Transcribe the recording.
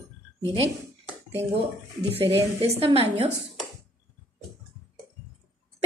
Miren, tengo diferentes tamaños.